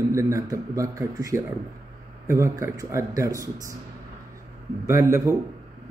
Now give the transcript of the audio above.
ለእናንተም እባካችሁ share አድርጉ፣ እባካችሁ አዳርሱት። ባለፈው።